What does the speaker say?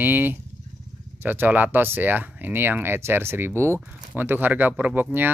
Ini Chocolatose ya. Ini yang ecer 1000. Untuk harga per boxnya